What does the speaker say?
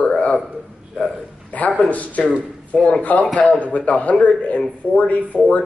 Happens to form compounds with 144